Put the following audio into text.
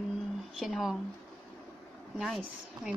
Shenhong. Nice.